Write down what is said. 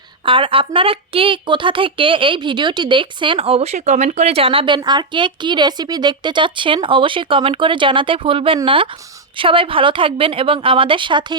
আর আপনারা কে কোথা থেকে এই ভিডিওটি দেখছেন অবশ্যই কমেন্ট করে জানাবেন। আর কে কী রেসিপি দেখতে চাচ্ছেন অবশ্যই কমেন্ট করে জানাতে ভুলবেন না। সবাই ভালো থাকবেন এবং আমাদের সাথেই।